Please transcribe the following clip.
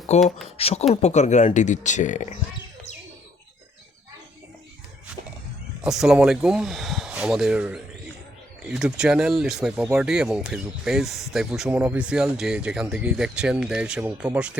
সকল প্রকার গ্যারান্টি দিচ্ছে। আসসালামু আলাইকুম। আমাদের YouTube channel it's my property এবং Facebook page Taiful Sumon official, যে যেখান থেকেই দেখছেন দেশ এবং প্রবাস।